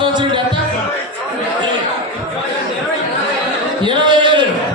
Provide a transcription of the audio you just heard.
ఎంత? 20,000.